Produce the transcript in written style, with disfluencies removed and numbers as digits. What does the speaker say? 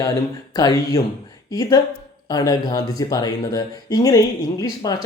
കഴിയും. ഇത് ആണ് ഗാന്ധിജി പറയുന്നത്. ഇങ്ങനെ ഈ ഇംഗ്ലീഷ് ഭാഷ.